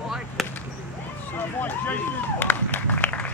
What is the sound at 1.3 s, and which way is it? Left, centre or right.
Run, left.